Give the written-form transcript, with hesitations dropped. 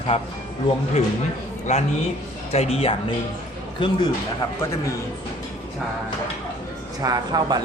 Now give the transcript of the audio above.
ครับ รวมถึงร้านนี้ใจดีอย่างหนึ่งเครื่องดื่มนะครับ ก็จะมี ชาข้าวบา